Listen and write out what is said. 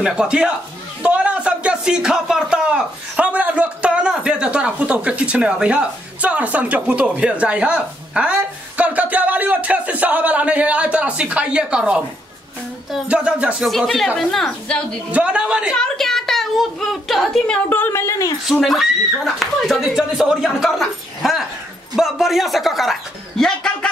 में कथी है तोरा सबके सीखा पड़ता। हमरा लोग ताना दे दे तोरा पुतोह के किछ नहीं आबै है, चार सन के पुतोह भेल जाय है। हैं कलकतिया वाली ओ ठेस सह वाला नहीं है, आइ तोरा सिखाइए कर रहब। जा जा जा सीख लेबै ना। जाउ दीदी। जो ना मनी चाउर के आटा वो अथी में डोल में लेने। सुने ना जो ना जल्दी जल्दी से ओरियान करना है, बढ़िया से क राख। ये।